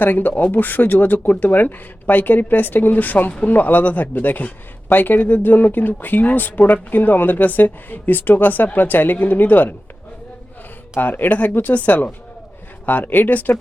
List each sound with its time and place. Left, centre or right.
0.0 s speech: left
11.0 s speech: left